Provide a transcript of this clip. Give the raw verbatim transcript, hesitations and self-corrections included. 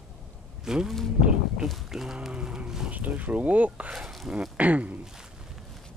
Let's go for a walk.